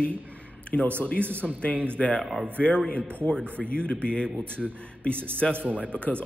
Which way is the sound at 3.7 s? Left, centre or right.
Left.